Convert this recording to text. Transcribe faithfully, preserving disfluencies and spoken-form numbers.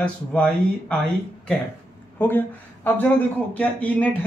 Y I cap हो गया। अब जरा देखो क्या ई नेट है।